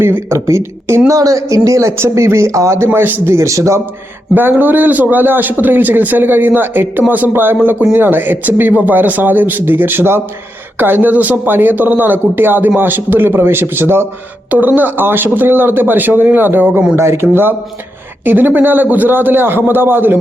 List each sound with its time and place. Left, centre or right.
0.0 s speech: right
0.3 s speech: right
1.1 s speech: right
4.4 s a man's voice: right
16.9 s a man's voice: right